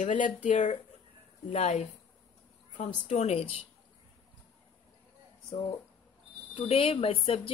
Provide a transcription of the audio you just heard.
Developed their life from Stone Age. So today my subject.